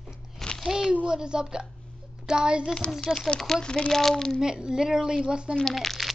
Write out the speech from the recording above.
Hey, what is up, guys? This is just a quick video, literally less than a minute.